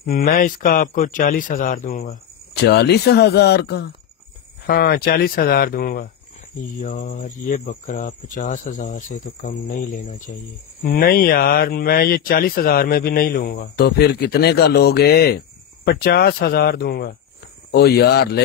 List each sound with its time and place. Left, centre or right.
0.0 s speech: left